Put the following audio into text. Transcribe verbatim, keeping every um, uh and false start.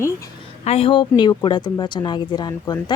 I hope ನೀವು ಕೂಡ ತುಂಬ ಚೆನ್ನಾಗಿದ್ದೀರಾ ಅನ್ಕೊತ.